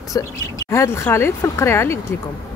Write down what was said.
هذا الخليط في القريعه اللي قلت لكم.